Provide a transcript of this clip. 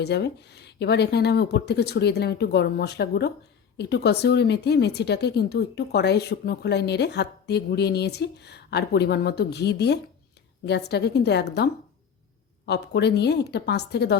যাবে। এবার এখানে আমি উপর থেকে ছড়িয়ে দিলাম একটু গরম মশলা গুঁড়ো, একটু কসুরি মেথিটাকে কিন্তু একটু কড়াইয়ে শুকনো খোলায় নেড়ে হাত দিয়ে গুঁড়িয়ে নিয়েছি, আর পরিমাণ মতো ঘি দিয়ে গ্যাসটাকে কিন্তু একদম অফ করে নিয়ে একটা 5 থেকে 10।